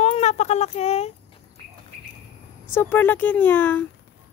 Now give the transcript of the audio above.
Ang napakalaki. Super laki niya.